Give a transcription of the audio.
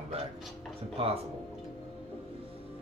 Back. It's impossible.